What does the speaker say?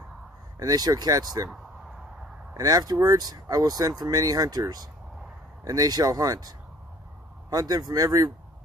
and they shall catch them. And afterwards I will send for many hunters, and they shall hunt them from every